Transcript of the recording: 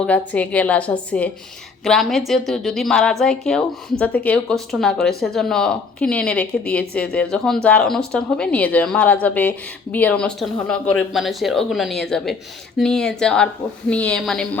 আছে, গেলাস আছে। গ্রামে যেহেতু যদি মারা যায় কেউ, যাতে কেউ কষ্ট না করে সেজন্য কিনে এনে রেখে দিয়েছে যে যখন যার অনুষ্ঠান হবে নিয়ে যাবে, মারা যাবে, বিয়ের অনুষ্ঠান হলো গরিব মানুষের, ওগুলো নিয়ে যাবে। নিয়ে যাওয়ার পর নিয়ে মানে।